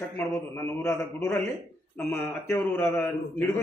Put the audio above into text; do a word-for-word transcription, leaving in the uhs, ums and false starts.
Check ಮಾಡ್ಬೋದು. ನನ್ನ ಊರಾದ ಗುಡೂರಲ್ಲಿ, ನಮ್ಮ ಅತ್ತೆಯವ್ರ ಊರಾದ ನಿಡಗುಂದಿ.